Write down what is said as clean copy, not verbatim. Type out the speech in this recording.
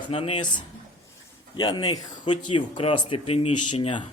На низ. Я не хотів красти приміщення.